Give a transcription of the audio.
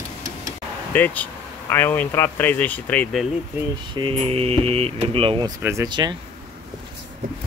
Deci au intrat 33 de litri și 11.